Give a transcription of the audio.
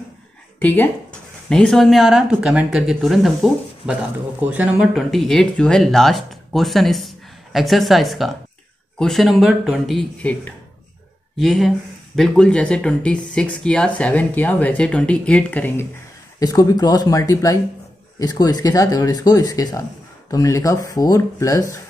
ठीक है, नहीं समझ में आ रहा तो कमेंट करके तुरंत हमको बता दो। और क्वेश्चन नंबर 28 जो है लास्ट क्वेश्चन इस एक्सरसाइज का, क्वेश्चन नंबर 28 ये है, बिल्कुल जैसे 26 किया, 7 किया, वैसे 28 करेंगे। इसको भी क्रॉस मल्टीप्लाई, इसको इसके साथ और इसको इसके साथ। तो हमने लिखा 4 +